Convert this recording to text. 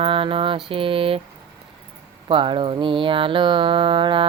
मानसे. पाळोनिया लळा.